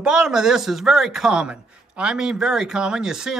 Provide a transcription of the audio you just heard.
The bottom of this is very common. I mean very common. You see